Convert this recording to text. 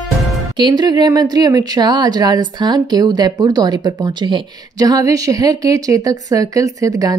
केंद्रीय गृह मंत्री अमित शाह आज राजस्थान के उदयपुर दौरे पर पहुंचे हैं, जहां वे शहर के चेतक सर्कल स्थित गांधी।